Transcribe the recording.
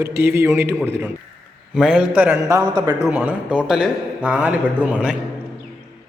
ഒരു TV യൂണിറ്റും കൊടുത്തിട്ടുണ്ട്. മേളത്തെ രണ്ടാമത്തെ ബെഡ്റൂമാണ്. ടോട്ടല് 4 ബെഡ്റൂമാണ്.